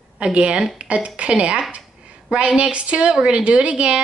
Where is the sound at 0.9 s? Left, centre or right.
Right.